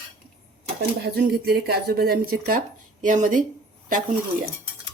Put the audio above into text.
आपण भाजून घेतलेले काजू बदामीचे काप यामध्ये टाकून घेऊया.